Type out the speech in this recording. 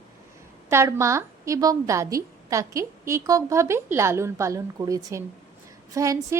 তার মা এবং দাদি তাকে এককভাবে লালন পালন করেছেন। ভ্যান্সের।